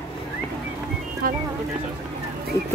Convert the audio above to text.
係啦。